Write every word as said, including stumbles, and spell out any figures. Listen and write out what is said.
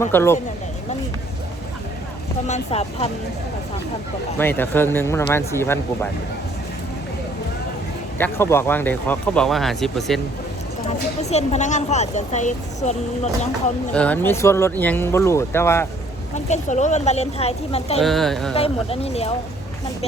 มันก็ลบ เป็นอันไหนมันประมาณสามพันสามพันกว่าบาท ไม่แต่เครื่องหนึงมันประมาณสี่พันกว่าบาทจักเขาบอกว่าจั่งใดเขาเขาบอกว่าห้าสิบเปอร์เซ็นต์ ห้าสิบเปอร์เซ็นต์พนักงานเขาอาจจะใส่ส่วนลดยังเขา เออมันมีส่วนลดอิหยังบ่รู้แต่ว่า มันเป็นส่วนลดวันวาเลนไทน์ที่มันใกล้ เออเออ ใกล้หมดอันนี้แล้ว มันเป็น